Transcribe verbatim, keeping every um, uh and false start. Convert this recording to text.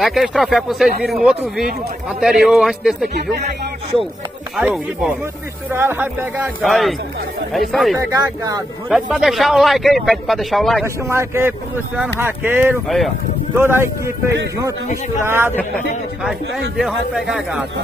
É aquele troféu que vocês viram no outro vídeo anterior, antes desse daqui, viu? Show! Show de bola. Junto misturado vai pegar gado. Aí, é isso aí. Vai pegar gado. Pede pra deixar o like aí, pede pra deixar o like. Deixa um like aí pro Luciano Vaqueiro. Aí, ó. Toda a equipe aí junto, misturado. Mas fé em Deus, vamos pegar gado.